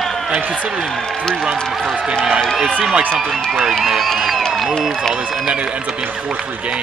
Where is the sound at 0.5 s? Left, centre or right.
Centre.